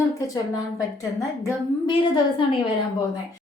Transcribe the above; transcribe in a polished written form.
ചൊല്ലാൻ പറ്റുന്ന ഗംഭീര ദിവസമാണ് ഈ വരാൻ പോകുന്നത്.